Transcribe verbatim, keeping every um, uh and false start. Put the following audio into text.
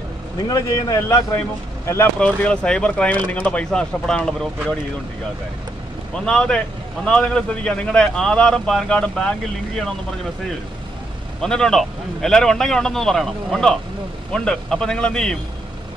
നിങ്ങൾ ചെയ്യുന്ന എല്ലാ ക്രൈമും എല്ലാ പ്രവൃത്തികളും സൈബർ ക്രൈമിൽ നിങ്ങളുടെ പൈസ നഷ്ടപ്പെടാനുള്ള പരിപാടി ചെയ്തുകൊണ്ടിരിക്കുക ആൾക്കാർ. ഒന്നാമത് ഒന്നാമത് നിങ്ങൾ ശ്രദ്ധിക്കുക, നിങ്ങളുടെ ആധാറും പാൻ കാർഡും ബാങ്കിൽ ലിങ്ക് ചെയ്യണമെന്ന് പറഞ്ഞ് മെസ്സേജ് വരും. വന്നിട്ടുണ്ടോ? എല്ലാവരും ഉണ്ടെങ്കിൽ ഉണ്ടെന്ന് പറയണം. ഉണ്ടോ? ഉണ്ട്. അപ്പൊ നിങ്ങൾ എന്ത് ചെയ്യും?